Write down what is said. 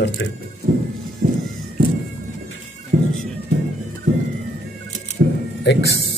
X.